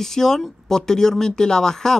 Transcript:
Posteriormente la bajamos.